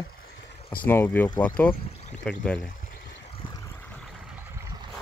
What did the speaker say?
Основа биоплато и так далее.